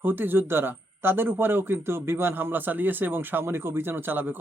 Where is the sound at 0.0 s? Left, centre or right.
Right.